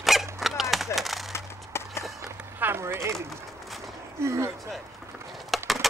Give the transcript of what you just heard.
Mad tech. Hammer it in. No tech.